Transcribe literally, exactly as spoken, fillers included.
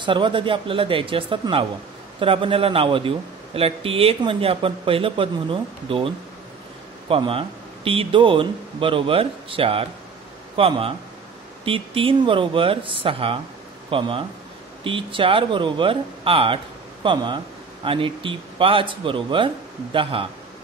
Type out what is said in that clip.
सर्वात आधी आपल्याला द्यायचे असतात नावं, तर आपण याला नावं देऊ. याला टी एक म्हणजे आपण पहिलं पद म्हणू दोन, कॉमा टी दोन बरोबर चार, कॉमा टी तीन बरोबर सहा, कॉमा टी चार बरोबर आठ, कॉमा आणि टी पाच बरोबर दहा.